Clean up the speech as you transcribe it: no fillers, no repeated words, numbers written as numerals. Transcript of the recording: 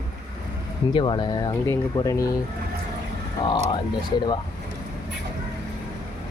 இங்கே வாழ, அங்கே எங்கே போகிற நீ? இந்த சைடு வா.